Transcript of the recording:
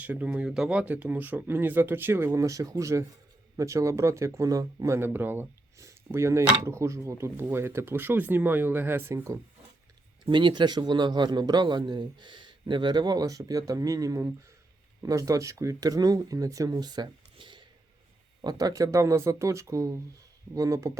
Думаю, давати, тому що мені заточили, вона ще хуже почала брати, як вона в мене брала. Бо я нею проходжу, отут буває теплошов знімаю легесенько. Мені треба, щоб вона гарно брала, не виривала, щоб я там мінімум наждачкою тернув і на цьому все. А так я дав на заточку, воно по.